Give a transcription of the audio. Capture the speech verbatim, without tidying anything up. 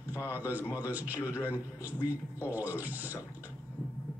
Fathers, mothers, children, we all sucked.